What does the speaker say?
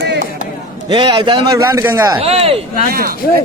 ஏய், அதுக்கு தகுந்த மாதிரி விளையாண்டுக்கங்க.